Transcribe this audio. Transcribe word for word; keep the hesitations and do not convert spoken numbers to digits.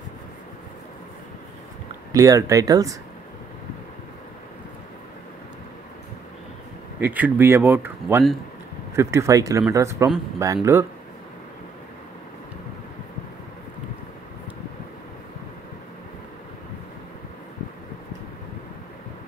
Clear titles. It should be about one fifty-five kilometers from Bangalore.